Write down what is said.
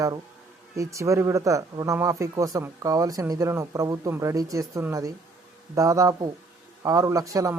ఈ చివరి విడత రుణమాఫీ కోసం కావలసిన నిధులను ప్రభుత్వం రెడీ చేస్తున్నది. దాదాపు 6 లక్షల.